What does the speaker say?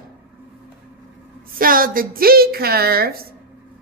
So the D curves.